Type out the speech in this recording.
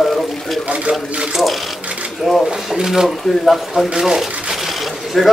여러분께 감사드리면서 저 시민 여러분께 약속한 대로 제가.